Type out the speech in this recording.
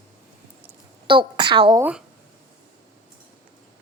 ตกเขา